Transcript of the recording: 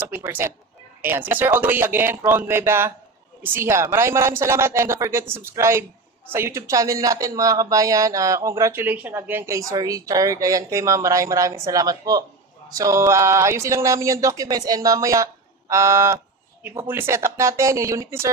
20%. Ayan. Sige, sir, all the way again from Nueva Ecija. Maraming maraming salamat and don't forget to subscribe sa YouTube channel natin, mga kabayan. Congratulations again kay Sir Richard. Ayan, kay Ma'am, maraming maraming salamat po. So, ayusin lang namin yung documents and mamaya ipo-fully set up natin yung unit ni Sir.